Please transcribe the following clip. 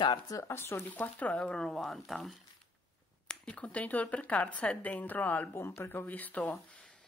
Cards a soli 4,90 euro. Il contenitore per cards è dentro l'album, perché ho visto.